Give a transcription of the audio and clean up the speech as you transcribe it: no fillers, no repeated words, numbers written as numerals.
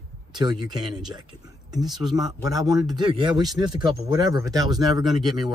till you can inject it. And this was what I wanted to do. Yeah, we sniffed a couple, whatever, but that was never going to get me where